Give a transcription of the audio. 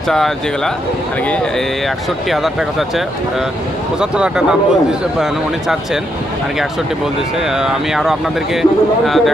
যেগুলা আর কি, এই 61,000 টাকা চাচ্ছে, 75,000 টাকা দাম বলতেছে, মানে উনি চাচ্ছেন আর কি, 61 বলতেছে। আমি আরও আপনাদেরকে।